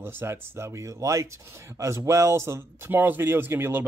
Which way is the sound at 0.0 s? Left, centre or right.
Right.